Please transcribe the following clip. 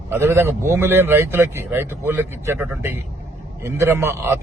అదేవిధంగా భూమి లేని రైతులకి, రైతు కూలీలకి ఇచ్చేటటువంటి ఇందిరమ్మ.